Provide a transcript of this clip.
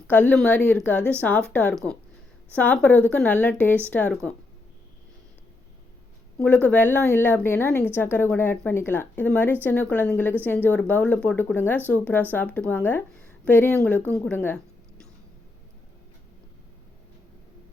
கல் மாதிரி இருக்காது, சாஃப்டாக இருக்கும். சாப்பிட்றதுக்கு நல்ல டேஸ்ட்டாக இருக்கும். உங்களுக்கு வெல்லம் இல்லை அப்படின்னா நீங்கள் சர்க்கரை கூட ஆட் பண்ணிக்கலாம். இது மாதிரி சின்ன குழந்தைங்களுக்கு செஞ்சு ஒரு பவுலில் போட்டு கொடுங்க, சூப்பராக சாப்பிட்டுக்குவாங்க. பெரியவங்களுக்கும் கொடுங்க.